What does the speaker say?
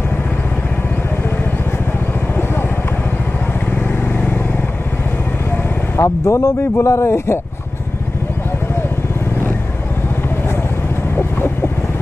आप दोनों भी बुला रहे हैं।